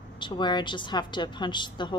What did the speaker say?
to where I just have to punch the hole.